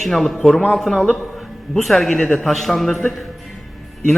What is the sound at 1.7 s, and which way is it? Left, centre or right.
A man's voice, centre.